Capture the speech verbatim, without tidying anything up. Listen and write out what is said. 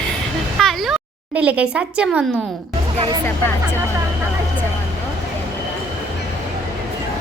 Hello, കണ്ടില്ലേ guys, അച്ഛൻ വന്നു. ഗൈസ്, അപ്പം അച്ഛൻ വന്നു കേട്ടോ, അച്ഛൻ വന്നു.